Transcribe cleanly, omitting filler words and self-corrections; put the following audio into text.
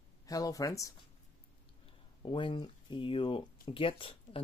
Hello friends, when you get an